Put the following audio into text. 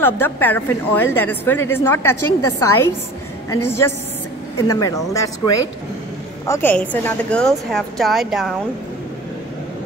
Of the paraffin oil that is filled. It is not touching the sides and it's just in the middle. That's great. Okay, so now the girls have tied down.